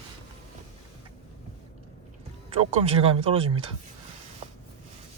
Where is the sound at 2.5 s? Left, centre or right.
Centre.